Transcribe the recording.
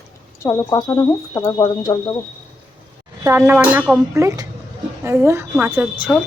চলো কষানো হোক, তারপর গরম জল দেবো। রান্না বান্না কমপ্লিট। এই যে মাছের ঝোল।